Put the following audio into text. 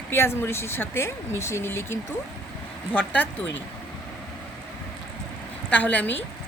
পেঁয়াজ মরিচের সাথে মিশিয়ে নিলে কিন্তু ভর্তা তৈরি। তাহলে আমি